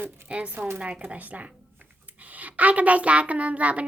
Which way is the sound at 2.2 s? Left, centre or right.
Right.